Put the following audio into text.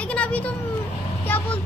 लेकिन अभी तुम क्या बोलते।